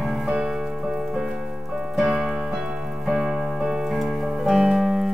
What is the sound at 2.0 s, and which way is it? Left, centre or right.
Piano, centre.